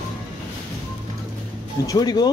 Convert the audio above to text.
Entschuldigung.